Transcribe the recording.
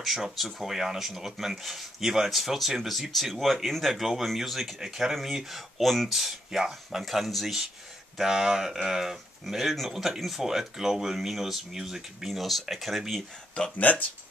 Workshop zu koreanischen Rhythmen, jeweils 14 bis 17 Uhr in der Global Music Academy. Und ja, man kann sich da melden unter info@global-music-academy.net.